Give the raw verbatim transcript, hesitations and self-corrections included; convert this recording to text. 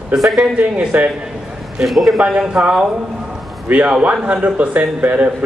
The second thing is that in Bukit Panjang town, we are one hundred percent barrier free.